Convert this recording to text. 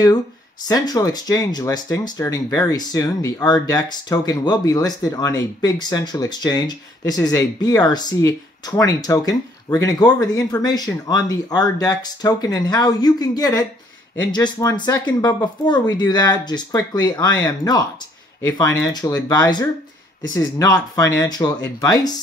New central exchange listing starting very soon. The RDEX token will be listed on a big central exchange. This is a BRC20 token. We're going to go over the information on the RDEX token and how you can get it in just 1 second. But before we do that, just quickly, I am not a financial advisor. This is not financial advice.